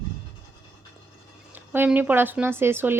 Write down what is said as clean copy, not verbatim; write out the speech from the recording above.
ও এমনি পড়াশোনা শেষ হলে।